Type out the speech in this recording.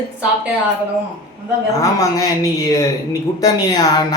சாப்பிட்டே ஆகணும். அதான் விரதம். ஆமாங்க, இன்னைக்கு விட்டா நீ.